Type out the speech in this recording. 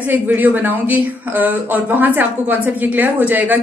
से एक वीडियो बनाऊंगी और वहां से आपको कॉन्सेप्ट ये क्लियर हो जाएगा।